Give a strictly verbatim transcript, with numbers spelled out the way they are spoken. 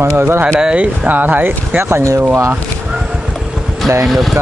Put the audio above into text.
Mọi người có thể để ý à, thấy rất là nhiều à, đèn được.